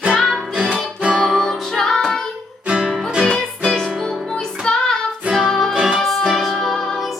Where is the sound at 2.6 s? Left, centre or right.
Centre.